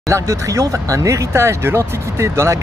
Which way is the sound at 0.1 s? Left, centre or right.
Right.